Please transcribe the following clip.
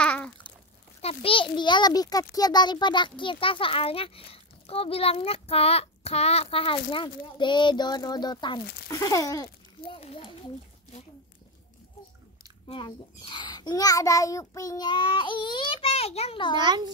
Tapi dia lebih kecil daripada kita soalnya kok bilangnya kak, harusnya dedorodotan. Ini ada Yupinya. Ih, pegang dong. Dan.